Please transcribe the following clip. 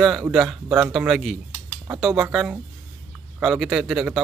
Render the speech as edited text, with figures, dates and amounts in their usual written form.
Udah berantem lagi. Atau bahkan kalau kita tidak ketahui.